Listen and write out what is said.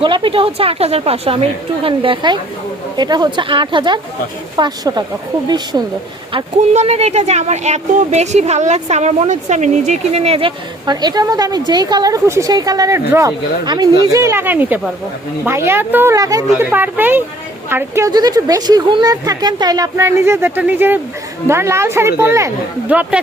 গোলাপিটা হচ্ছে 8500। আমি একটুখানি দেখাই, এটা হচ্ছে 8500 টাকা, খুবই সুন্দর। আর কুন্দনের এটা যে আমার এত বেশি ভালো লাগছে, আমার মনে হচ্ছে আমি নিজে কিনে নিয়ে যাই, কারণ এটার মধ্যে আমি যেই কালার খুশি সেই কালারের ড্রপ আমি নিজেই লাগাই নিতে পারবো। ভাইয়া তো লাগাই দিতে পারবেই। আর কেউ যদি একটু বেশি গুণের থাকেন তাহলে আপনারা নিজেদেরটা নিজে, ধরেন লাল শাড়ি পরলেন, ড্রপটা।